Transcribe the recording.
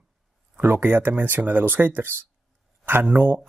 Lo que ya te mencioné de los haters. A no